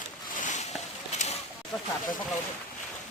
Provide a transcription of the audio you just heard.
ก็สาดไปพวกเราด้วย